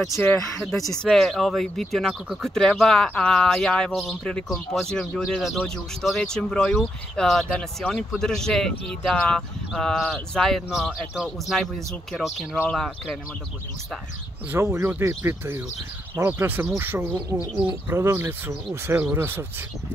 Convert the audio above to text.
Će sve biti onako kako treba, a ja evo ovom prilikom pozivam ljude da dođu u što većem broju, da nas i oni podrže i da zajedno, eto, uz najbolje zvuke rock'n'rolla krenemo da budemo stari. Zovu ljudi i pitaju, malo pre sam ušao u prodavnicu u selu Rsovci.